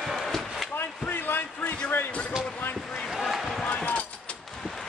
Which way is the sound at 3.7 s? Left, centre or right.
Left.